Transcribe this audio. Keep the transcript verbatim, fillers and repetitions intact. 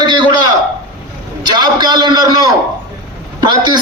కూడా job calendar ను ప్రతి.